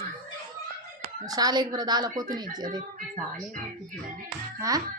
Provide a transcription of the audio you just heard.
ಶಾಲೆಗೆ ಬರೋ ದಾಲ ಪೋತುನಿ ಇಜ್ಜಿ ಅದೇ. ಶಾಲೆ. ಹಾ.